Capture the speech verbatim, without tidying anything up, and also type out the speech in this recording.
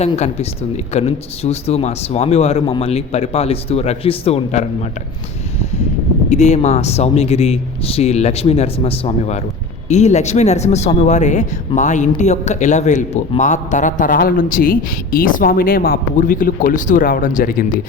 కనిపిస్తుంది. ఇక్కడ నుంచి చూస్తూ మా స్వామివారు మమ్మల్ని పరిపాలిస్తూ రక్షిస్తూ ఉంటారనమాట. ఇదే మా సౌమ్యగిరి శ్రీ లక్ష్మీ నరసింహస్వామి వారు. ఈ లక్ష్మీ నరసింహస్వామి వారే మా ఇంటి యొక్క ఇలవేల్పు. మా తరతరాల నుంచి ఈ స్వామినే మా పూర్వీకులు కొలుస్తూ రావడం జరిగింది.